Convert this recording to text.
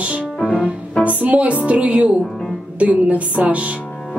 Смой струю дымных саж.